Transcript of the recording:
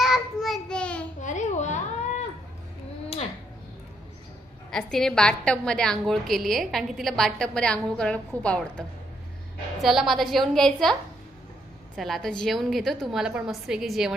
मध्ये. अरे वा. आज तिने बाथ टबमध्ये आंघोळ केली आहे, कारण की तिला बाथ टबमध्ये आंघोळ करायला खूप आवडतं. चला मग आता जेवण घ्यायचं. चला आता जेवण घेतो, तुम्हाला पण मस्तपैकी जेवण.